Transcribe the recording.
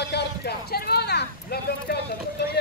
Kartka. Czerwona. Dla bramkarza. Co to jest?